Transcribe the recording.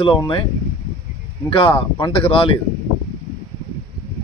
ఉన్నాయి, ఇంకా పంటకు రాలేదు.